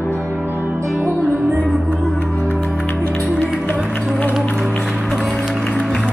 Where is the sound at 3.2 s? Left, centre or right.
Left.